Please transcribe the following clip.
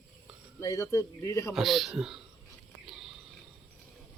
না, এটাতে ব্রিড মজা হচ্ছে।